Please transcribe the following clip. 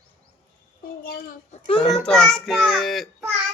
তাহলে তো আজকে।